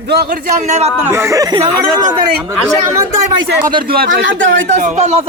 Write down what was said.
দোয়া করছি আমি নাই পারতাম না। আমার দোয়া পাইছে। আমাদের দোয়া পাইছে। আমার দোয়া।